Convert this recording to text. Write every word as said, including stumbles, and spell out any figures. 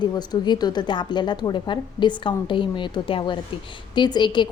वस्तू घेतो तर ते आपल्याला थोडेफार डिस्काउंटही मिळतो त्यावरती. तीच एक एक.